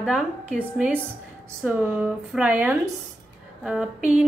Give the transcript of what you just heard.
బాదాం, కిస్మిస్, so fryums.